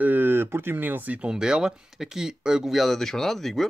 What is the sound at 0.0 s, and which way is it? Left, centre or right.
Speech, right.